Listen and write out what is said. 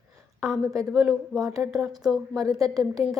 ఆమె పెదవులు వాటర్ డ్రాప్స్తో మరింత టెంప్టింగ్గా.